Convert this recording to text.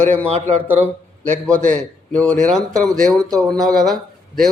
ఎవరేం మాట్లాడతారో, లేకపోతే నువ్వు నిరంతరం దేవునితో ఉన్నావు కదా.